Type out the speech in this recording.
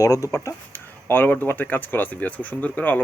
বড় dupatta, all over দোপাট্টায় কাজ করা আছে ভিউয়ার্স, খুব সুন্দর করে অল।